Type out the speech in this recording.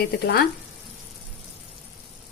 சேர்த்துக்கலாம்.